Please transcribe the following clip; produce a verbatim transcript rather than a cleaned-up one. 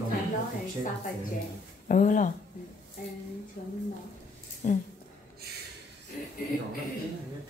Ừ là. Ừ.